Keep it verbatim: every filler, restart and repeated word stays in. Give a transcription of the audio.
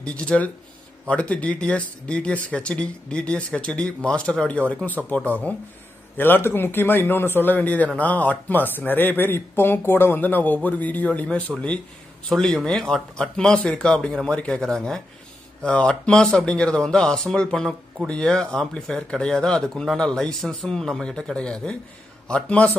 Digital, அடுத்து D T S, D T S H D, D T S H D master audio வரைக்கும் support ஆகும். எல்லாத்துக்கும் முக்கியமாக இன்னொன்று சொல்ல வேண்டியது என்னென்னா, அட்மாஸ். நிறைய பேர் இப்போவும் கூட வந்து நான் ஒவ்வொரு வீடியோலையுமே சொல்லி சொல்லியுமே அட் அட்மாஸ் இருக்கா அப்படிங்கிற மாதிரி கேட்குறாங்க. அட்மாஸ் அப்படிங்கிறத வந்து அசம்பிள் பண்ணக்கூடிய ஆம்பிளிஃபையர் கிடையாது. அதுக்குண்டான லைசன்ஸும் நம்மக்கிட்ட கிடையாது. அட்மாஸ்.